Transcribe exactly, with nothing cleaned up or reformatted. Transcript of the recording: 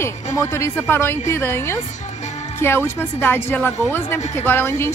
O motorista parou em Piranhas, que é a última cidade de Alagoas, né? Porque agora onde a gente